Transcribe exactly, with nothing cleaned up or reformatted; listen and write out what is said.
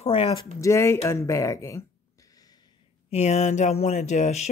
Craft Day unbagging. And I wanted to show